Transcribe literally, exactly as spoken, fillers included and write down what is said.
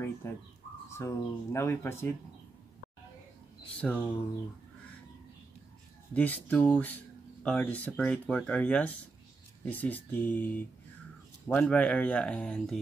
Separated. So now we proceed. So these two are the separate work areas. This is the one dry area and the